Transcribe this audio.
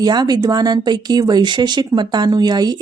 या विद्वानांपैकी वैशेषिक मतानुयायी.